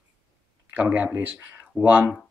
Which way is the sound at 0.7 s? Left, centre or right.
Right.